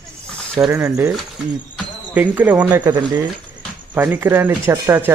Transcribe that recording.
సరేనండి, ఈ పెంకులు ఉన్నాయి కదండి, పనికిరాని చెత్త.